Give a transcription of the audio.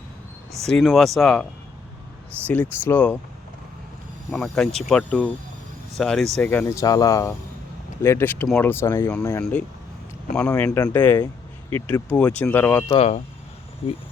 శ్రీనివాస సిల్క్స్లో మన కంచిపట్టు శారీసే కానీ చాలా లేటెస్ట్ మోడల్స్ అనేవి ఉన్నాయండి. మనం ఏంటంటే ఈ ట్రిప్ వచ్చిన తర్వాత.